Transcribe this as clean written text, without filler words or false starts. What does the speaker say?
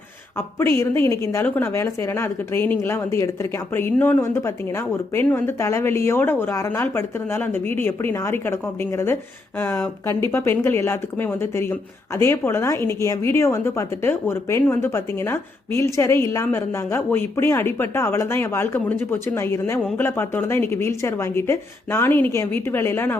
அப்படி இருந்து இன்னைக்கு இந்த அளவுக்கு நான் வேலை செய்கிறேன்னா அதுக்கு ட்ரைனிங்லாம் வந்து எடுத்திருக்கேன். அப்புறம் இன்னொன்று வந்து பார்த்தீங்கன்னா, ஒரு பெண் வந்து தலைவலியோட ஒரு அரை நாள் படுத்திருந்தாலும் அந்த வீடு எப்படி நாரி கிடக்கும் அப்படிங்கிறது கண்டிப்பாக பெண்கள் எல்லாத்துக்குமே வந்து தெரியும். அதே போல தான் இன்னைக்கு என் வீடியோ வந்து பார்த்துட்டு ஒரு பெண் வந்து பார்த்தீங்கன்னா வீல் சேரே இல்லாமல் இருந்தாங்க. ஓ, இப்படியும் அடிபட்டு அவ்வளோதான் என் வாழ்க்கை முடிஞ்சு போச்சுன்னு நான் இருந்தேன். உங்களை பார்த்தோன்னு தான் இன்னைக்கு வீல் சேர் வாங்கிட்டு நானும் இன்னைக்கு என் வீட்டு வேலையெல்லாம் நான்